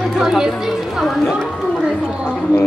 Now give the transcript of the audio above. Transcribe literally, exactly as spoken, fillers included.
저희 예스이십사 원더풀에서.